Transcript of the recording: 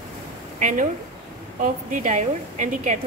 Anode of the diode and the cathode.